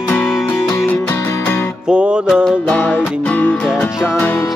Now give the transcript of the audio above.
For the light in you that shines.